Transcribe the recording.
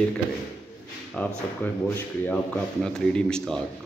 करें। आप सबका बहुत शुक्रिया। आपका अपना 3D Mushtaq.